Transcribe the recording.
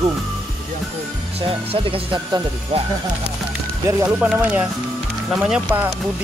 Saya dikasih catatan tadi. Biar nggak lupa namanya. Namanya Pak Budi.